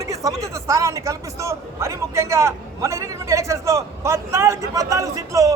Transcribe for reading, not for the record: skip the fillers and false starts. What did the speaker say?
సముచిత స్థానాన్ని కల్పిస్తూ, మరి ముఖ్యంగా మొన్న జరిగినటువంటి ఎలక్షన్స్ లో 14కి 14 సీట్లు.